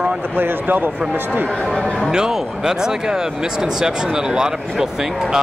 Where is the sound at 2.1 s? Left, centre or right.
Centre.